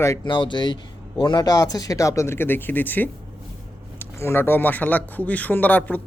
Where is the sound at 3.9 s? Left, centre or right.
Left.